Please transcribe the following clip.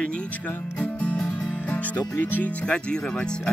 Больничка, чтоб лечить, кодировать.